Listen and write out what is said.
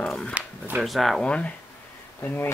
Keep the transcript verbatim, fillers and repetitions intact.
Um, there's that one. Then we